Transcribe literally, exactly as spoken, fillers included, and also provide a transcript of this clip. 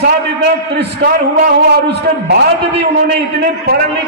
साथ इतना तिरस्कार हुआ हो और उसके बाद भी उन्होंने इतने पढ़ लिख।